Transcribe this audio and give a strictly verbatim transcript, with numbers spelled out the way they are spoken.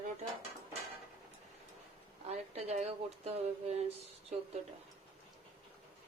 তেরোটা, আরেকটা জায়গা করতে হবে ফ্রেন্ডস, চোদ্দোটা।